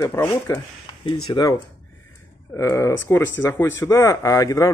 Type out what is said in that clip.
Проводка, видите, да, вот скорости заходит сюда, а гидравлика.